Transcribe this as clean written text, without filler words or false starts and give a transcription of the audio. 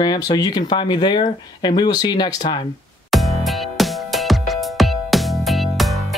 So you can find me there, and we will see you next time.